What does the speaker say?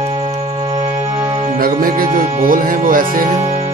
नगमे के जो बोल हैं वो ऐसे हैं।